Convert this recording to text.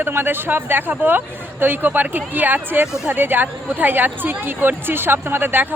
তোমাদের সব দেখাবো। তো ইকো পার্কে কি আছে, কোথায় যাচ্ছি, কি করছি, সব তোমাদের দেখাবো।